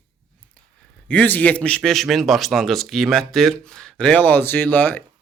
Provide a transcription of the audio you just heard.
175 min başlanğıc qiymətdir. Real alıcı ilə.